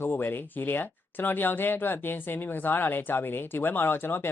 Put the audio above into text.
ထိုးဖို့ပဲလေ။ရီလျက်ကျွန်တော်တယောက်တည်းအတွက်ပြင်ဆင်ပြီးမကစားတာလဲကြာပြီလေ။ဒီပွဲမှာတော့ကျွန်တော်ပြန်